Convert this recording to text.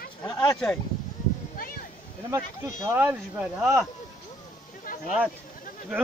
ها اتاي الا ما تقتوش، ها الجبال، ها.